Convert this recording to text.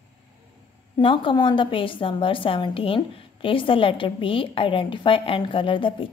Now come on the page number 17. Trace the letter B, identify and color the picture.